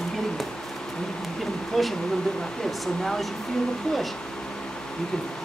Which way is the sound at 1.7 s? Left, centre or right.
Centre.